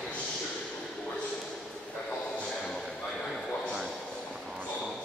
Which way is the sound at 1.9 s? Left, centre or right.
Left.